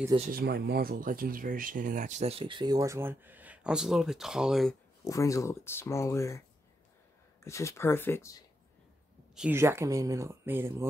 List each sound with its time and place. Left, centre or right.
0.2 s speech: right; by 4.7 s centre
5.0 s speech: centre
7.4 s speech: centre
9.3 s speech: centre